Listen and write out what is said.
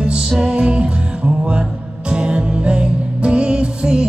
Say what can make me feel.